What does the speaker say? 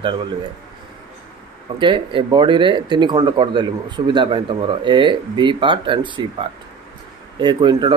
ବୋଲିବେ। Okay, ଏ ବଡ଼ିରେ ତିନି ଖଣ୍ଡ କରିଦେଲି ମୁଁ ସୁବିଧା ପାଇଁ ତୁମର, A, B part and C part. A କୁ।